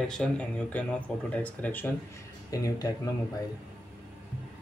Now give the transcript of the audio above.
Correction and you can off auto text correction in your Tecno mobile.